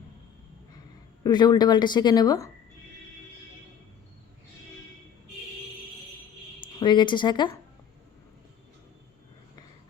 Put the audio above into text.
রুটিটা উল্টে পাল্টে সেঁকে নেব। হয়ে গেছে সেঁকা।